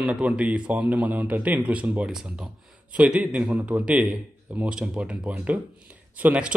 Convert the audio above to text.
ఉన్నటువంటి ఈ ఫామ్ని మనం ఏంటంటే ఇన్క్లూషన్ బాడీస్ అంటాం. సో ఇది దీనికి ఉన్నటువంటి most important point. So next.